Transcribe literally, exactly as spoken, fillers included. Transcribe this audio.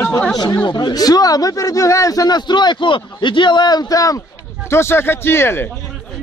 Все, мы передвигаемся на стройку и делаем там то, что хотели.